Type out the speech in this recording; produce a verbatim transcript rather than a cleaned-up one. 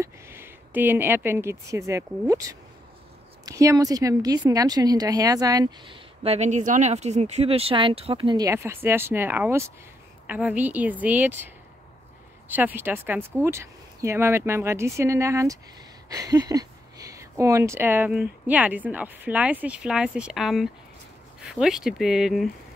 Den Erdbeeren geht's hier sehr gut. Hier muss ich mit dem Gießen ganz schön hinterher sein, weil wenn die Sonne auf diesen Kübel scheint, trocknen die einfach sehr schnell aus. Aber wie ihr seht, schaffe ich das ganz gut. Hier immer mit meinem Radieschen in der Hand. Und ähm, ja, die sind auch fleißig, fleißig am Früchte bilden.